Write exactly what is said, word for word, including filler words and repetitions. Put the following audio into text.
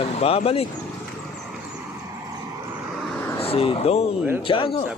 Nagbabalik si Don Tiago.